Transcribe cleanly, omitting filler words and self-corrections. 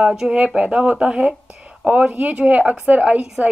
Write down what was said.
जो है पैदा होता है और ये जो है अक्सर आई।